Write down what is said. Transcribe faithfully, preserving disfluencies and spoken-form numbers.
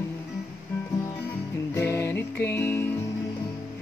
And then it came.